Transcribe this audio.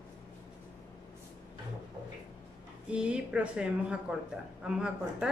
Y procedemos a cortar. Vamos a cortar.